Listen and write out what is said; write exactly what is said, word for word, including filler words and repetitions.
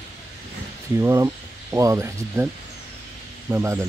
في ورم واضح جدا ما بعد.